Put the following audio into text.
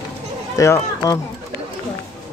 They are, Mom.